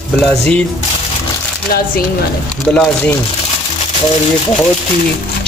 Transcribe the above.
बलाजीन। बलाजीन वाले। बलाजीन। और ये बहुत ही।